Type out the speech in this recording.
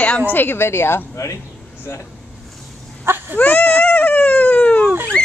I'm taking video. Ready? Set. Woo!